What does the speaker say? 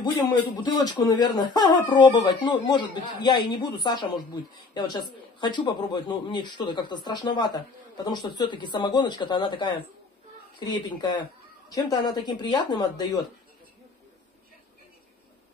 Будем мы эту бутылочку, наверное, пробовать. Ну, может быть, я и не буду, Саша, может быть. Я вот сейчас хочу попробовать, но мне что-то как-то страшновато. Потому что все-таки самогоночка-то она такая крепенькая. Чем-то она таким приятным отдает.